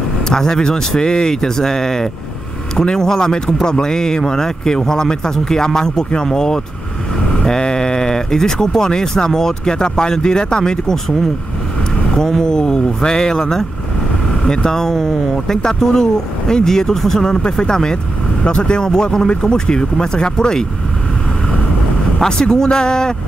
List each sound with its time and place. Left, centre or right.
0.3 s speech: centre
12.2 s speech: centre
22.2 s speech: centre